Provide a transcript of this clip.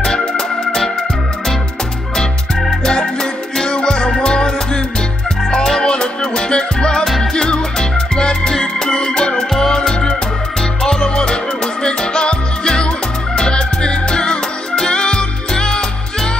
Let me do what I wanna do. All I wanna do is make love to you. Let me do what I wanna do. All I wanna do is make love to you. Let me do, do, do, do.